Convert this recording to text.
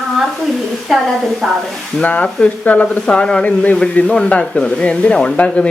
ആർക്കും ഇഷ്ടമല്ലാത്തൊരു സാധനം. ഇന്ന് ആർക്കും ഇഷ്ടമല്ലാത്തൊരു സാധനമാണ് ഇന്ന് ഇവിടെ ഇരുന്ന് ഉണ്ടാക്കുന്നത്. പിന്നെ എന്തിനാ ഉണ്ടാക്കുന്നത്?